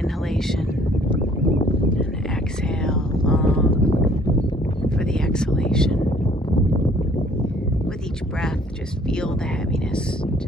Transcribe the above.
Inhalation and exhale long for the exhalation. With each breath, just feel the heaviness.